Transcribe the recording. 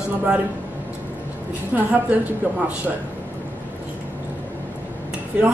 Nobody. If you can't help them, keep your mouth shut. If you don't.